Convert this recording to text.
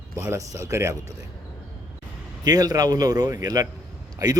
ಬಹಳ ಸಹಕಾರಿಯಾಗುತ್ತದೆ. KL Rahul ಅವರು ಎಲ್ಲ 5.